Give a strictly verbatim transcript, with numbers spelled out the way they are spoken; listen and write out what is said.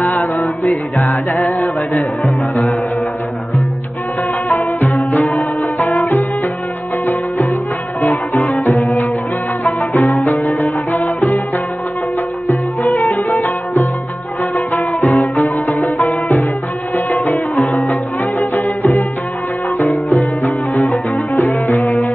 ربي جعل غلقرا.